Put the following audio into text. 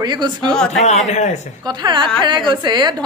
গৈছো। কথাৰ আঁত হেৰাইছে। কথাৰ আঁত হেৰাই গৈছে।